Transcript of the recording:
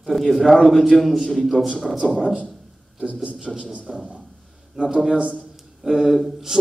Pewnie w realu będziemy musieli to przepracować, to jest bezsprzeczna sprawa. Natomiast